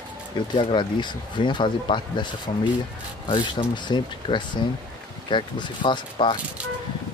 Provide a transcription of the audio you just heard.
Eu te agradeço, venha fazer parte dessa família. Nós estamos sempre crescendo. Quero que você faça parte.